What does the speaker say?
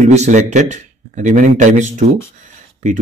Will be selected. Remaining time is 2. P2.